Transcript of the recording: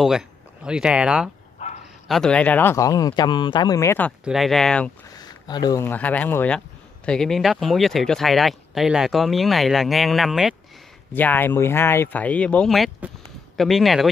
Kìa, nó đi ra đó. Đó, từ đây ra đó khoảng 180 m thôi, từ đây ra đường 23 tháng 10 đó. Thì cái miếng đất muốn giới thiệu cho thầy đây. Đây là có miếng này là ngang 5 m, dài 12,4 m. Cái miếng này là có.